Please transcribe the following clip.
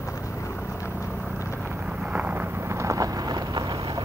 (no speech)